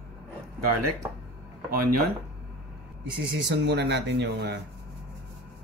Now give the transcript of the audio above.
Garlic, onion. Isi-season muna natin yung